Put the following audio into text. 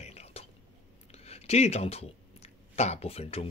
一张图，这张图大部分中。